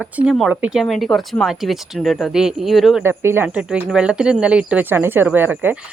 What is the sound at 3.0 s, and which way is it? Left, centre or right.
Speech, right.